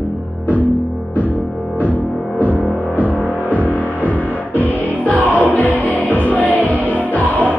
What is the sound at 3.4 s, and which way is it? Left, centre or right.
Music, left.